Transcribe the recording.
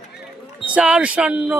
4-0।